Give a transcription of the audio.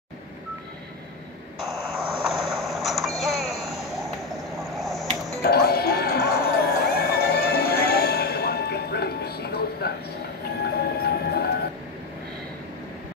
Everyone get ready to see those nuts.